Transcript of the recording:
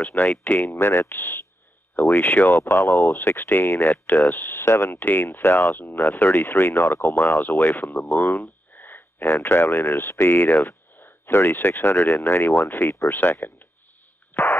19 minutes. We show Apollo 16 at 17,033 nautical miles away from the moon and traveling at a speed of 3,691 feet per second.